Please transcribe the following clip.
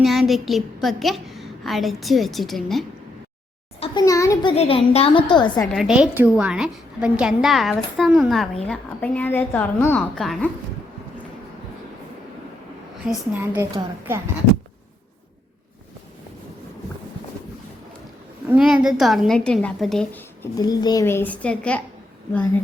ഞാൻ ഇത് ക്ലിപ്പൊക്കെ അടച്ച് വെച്ചിട്ടുണ്ട്. അപ്പം ഞാനിപ്പോൾ ഇത് രണ്ടാമത്തെ ദിവസം കേട്ടോ, ഡേ 2 ആണ്. അപ്പം എനിക്ക് എന്താ അവസ്ഥ എന്നൊന്നും അറിയില്ല. അപ്പം ഞാനത് തുറന്ന് നോക്കാണ്. ഞാനത് തുറക്കാണ്. അങ്ങനെ അത് തുറന്നിട്ടുണ്ട്. അപ്പോൾ ഇതിൽ ദേ വേസ്റ്റൊക്കെ വന്നിട്ടുണ്ട്.